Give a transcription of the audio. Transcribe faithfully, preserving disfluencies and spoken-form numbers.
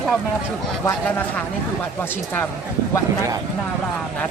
เรามาถึงวัดแล้วนะคะ นี่คือวัดวอชิงตันวัดนารามนะ